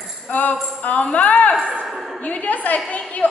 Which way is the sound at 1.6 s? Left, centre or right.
Right.